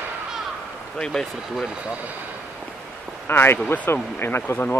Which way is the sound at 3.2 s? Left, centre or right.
Left.